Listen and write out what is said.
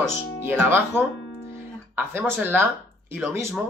Y el abajo, hacemos el La y lo mismo.